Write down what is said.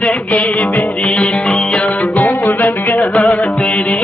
Dengê bêrîtiya govend geha serê.